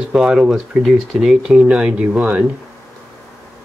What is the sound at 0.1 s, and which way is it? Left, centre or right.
Speech, centre.